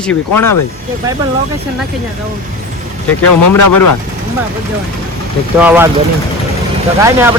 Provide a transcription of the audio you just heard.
કોણ આવે? એક ભાઈબંધ લોકેશન નાખી ત્યાં જવાનું. કે કેવું મમરા ભરવા? મમરા ભરી દેવાનું. ઠીક, તો આ વાંધો નહીં. તો કાંઈ નહીં, આપણે.